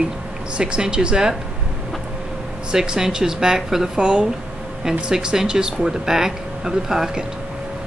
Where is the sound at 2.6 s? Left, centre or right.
Centre.